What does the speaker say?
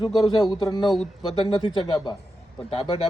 શું કરું છે? ઉત્તરાયણનો પતંગ નથી ચગાવવા, પણ ટાબે.